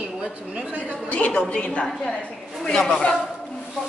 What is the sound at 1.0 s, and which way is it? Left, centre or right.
Speech, left.